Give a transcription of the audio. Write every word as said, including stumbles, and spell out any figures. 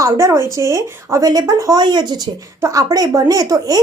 Powder હોય છે એ available હોય જ છે, તો આપણે બને તો એ.